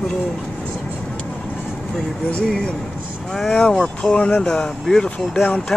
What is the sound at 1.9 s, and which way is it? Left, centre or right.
Speech, centre.